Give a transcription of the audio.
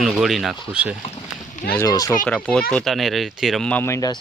ગોળી નાખવું છે. ને જો છોકરા પોતપોતાની રીતથી રમવા માંડ્યા.